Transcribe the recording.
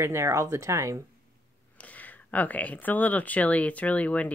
In there all the time. Okay, it's a little chilly. It's really windy.